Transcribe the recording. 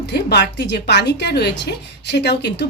বাড়তি যে পানিটা রয়েছে সেটাও কিন্তু।